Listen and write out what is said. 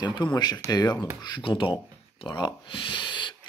Un peu moins cher qu'ailleurs, donc je suis content. Voilà.